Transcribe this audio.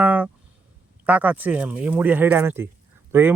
તાકાત છે એમ, એ મૂળિયા હૈડા નથી. તો એ.